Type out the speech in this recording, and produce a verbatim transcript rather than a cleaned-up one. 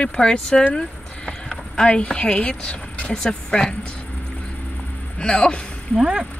Person I hate is a friend. No. What?